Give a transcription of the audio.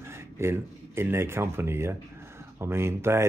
in their company, yeah? I mean, they